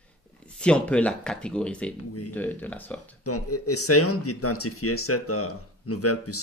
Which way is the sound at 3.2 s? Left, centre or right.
Left.